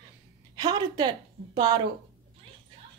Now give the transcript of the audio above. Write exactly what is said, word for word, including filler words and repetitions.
How did that bottle?